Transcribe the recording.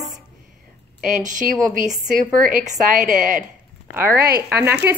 And she will be super excited. All right, I'm not gonna